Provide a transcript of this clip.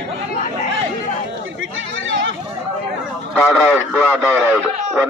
Third raid, do or die raid.